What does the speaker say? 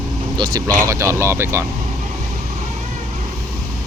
รถ10ล้อก็จอดรอไปก่อน